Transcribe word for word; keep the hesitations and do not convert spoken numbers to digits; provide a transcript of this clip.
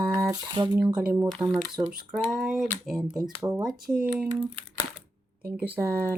At huwag niyong kalimutang mag-subscribe and thanks for watching. Thank you sa